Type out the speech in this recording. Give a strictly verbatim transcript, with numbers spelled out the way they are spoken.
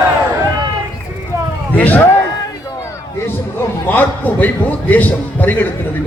దేశం దేశంలో మార్పు వైపు దేశం పరిగెడుతున్నది.